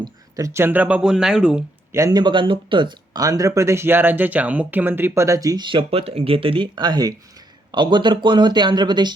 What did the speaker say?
तर चंद्राबाबू नायडू यांनी बघा नुकतंच आंध्र प्रदेश या राज्याच्या मुख्यमंत्रीपदाची शपथ घेतली आहे. अगोदर कोण होते आंध्र प्रदेश?